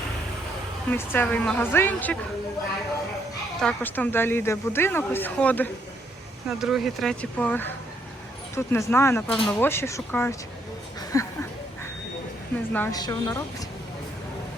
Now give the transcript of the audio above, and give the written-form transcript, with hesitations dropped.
Місцевий магазинчик. Також там далі йде будинок, ось сходи на другий, третій поверх. Тут не знаю, напевно, воші шукають. Не знаю, що вона робить.